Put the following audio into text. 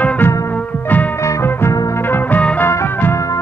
(no speech)